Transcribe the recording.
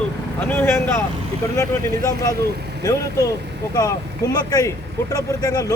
అనూహ్యంగా ఇక్కడ ఉన్నటువంటి నిజాం రాజు నెహ్రూతో ఒక కుమ్మక్కై కుట్రపూరితంగా.